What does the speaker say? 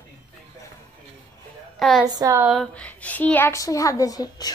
So she actually had this.